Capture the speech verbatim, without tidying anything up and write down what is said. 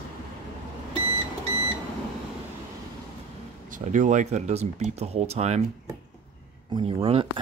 So I do like that it doesn't beep the whole time when you run it.